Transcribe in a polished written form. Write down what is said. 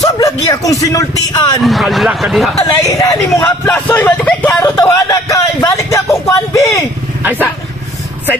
Sab lagi akong sinultian. Hala ka diha. Alay na ni mong haplas oy, wala kay klaro tawana ka. Ibalik na akong kwan bi. Ay sa.